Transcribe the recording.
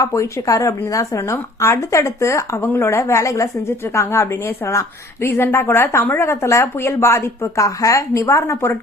போயிட்டு இருக்காரு அப்படின்னு தான் சொல்லணும். அடுத்தடுத்து அவங்களோட வேலைகளை செஞ்சுட்டு இருக்காங்க அப்படின்னே சொல்லலாம். ரீசெண்டா கூட தமிழகத்துல புயல் பாதிப்புக்காக நிவாரண பொருட்கள்